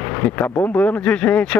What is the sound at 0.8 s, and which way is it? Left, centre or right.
Speech, left.